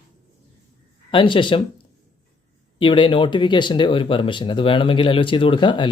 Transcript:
അതിനുശേഷം ഇവിടെ നോട്ടിഫിക്കേഷന്റെ ഒരു പെർമിഷൻ, അത് വേണമെങ്കിൽ അലോ ചെയ്ത് കൊടുക്കുക.